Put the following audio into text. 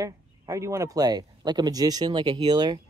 How do you want to play? Like a magician, like a healer?